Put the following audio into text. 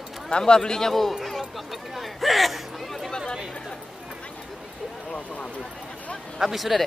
Tambah belinya, Bu. Habis sudah deh.